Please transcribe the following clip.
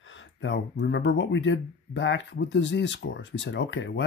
Now, remember what we did back with the z-scores. We said, okay,